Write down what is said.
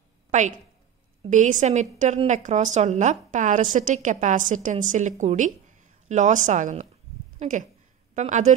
Pi base എമിറ്ററിന്റെ across ഉള്ള parasitic കപ്പാസിറ്റൻസിൽ കൂടി loss ആകുന്നു. ഓക്കെ, അപ്പം അതൊരു